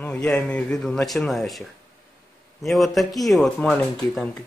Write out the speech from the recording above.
Ну, я имею в виду начинающих. Не вот такие вот маленькие там.